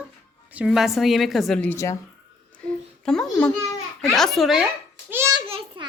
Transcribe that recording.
Şimdi ben sana yemek hazırlayacağım. Tamam mı? Hadi as oraya.